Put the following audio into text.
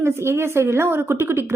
Area சைடெல்லாம் ஒரு குட்டி குட்டி.